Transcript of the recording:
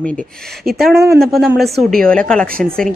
ഇത്തവണ വന്നപ്പോൾ നമ്മൾ സുഡിയോയിലെ കളക്ഷൻസ് എനിക്ക്